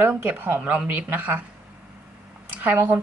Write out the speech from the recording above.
เริ่มเก็บหอมรอมริบนะคะ ใครบางคน